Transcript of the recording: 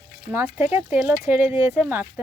মাছ থেকে তেলও ছেড়ে দিয়েছে, মাখতে।